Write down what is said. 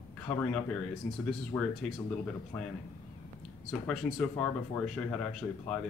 Covering up areas, and so this is where it takes a little bit of planning. So questions so far before I show you how to actually apply the